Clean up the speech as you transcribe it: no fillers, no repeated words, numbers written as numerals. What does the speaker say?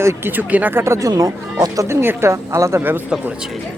ওই কিছু কেনাকাটার জন্য অত্যাধুনিক একটা আলাদা ব্যবস্থা করেছে।